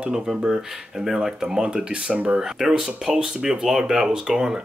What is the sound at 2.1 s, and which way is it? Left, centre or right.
Speech, right.